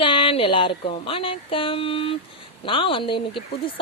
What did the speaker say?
Friend, எல்லாருக்கும் வணக்கம். நான் வந்து இன்னைக்கு புதுசாக